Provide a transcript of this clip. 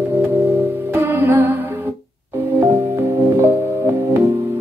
(no speech)